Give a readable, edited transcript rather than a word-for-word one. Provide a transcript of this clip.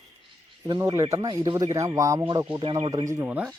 200 ലിറ്ററിന് 20 ഗ്രാം വാമും കൂടെ കൂട്ടിയാണ് നമ്മൾ ഡ്രിഞ്ചിങ് പോകുന്നത്.